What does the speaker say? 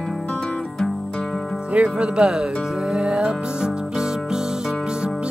It's here for the bugs. Yeah. Bzz, bzz, bzz, bzz.